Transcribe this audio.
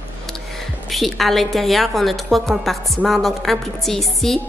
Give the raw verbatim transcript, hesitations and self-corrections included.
Puis à l'intérieur, on a trois compartiments, donc un plus petit ici,